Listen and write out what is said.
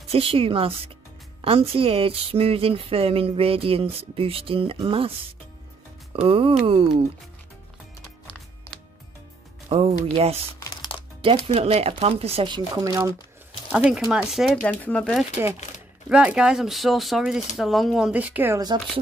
Tissue mask. Anti-age, smoothing, firming, radiance boosting mask. Ooh. Oh, yes. Definitely a pamper session coming on. I think I might save them for my birthday. Right, guys, I'm so sorry this is a long one. This girl is absolutely...